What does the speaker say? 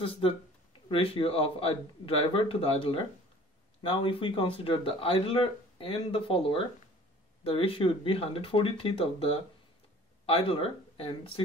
This is the ratio of a driver to the idler. Now if we consider the idler and the follower, the ratio would be 140 teeth of the idler and